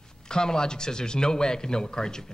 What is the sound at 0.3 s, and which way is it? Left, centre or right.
Speech, left.